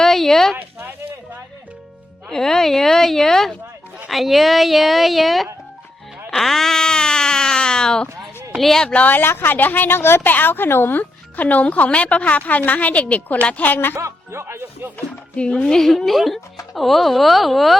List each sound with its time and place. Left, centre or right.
0.0 s a sound: centre
0.5 s a sound: right
2.3 s speech: centre
8.5 s speech: centre
8.9 s speech: left
9.2 s a woman's voice: left
10.2 s speech: left
13.9 s speech: right
15.4 s speech: left
15.8 s speech: centre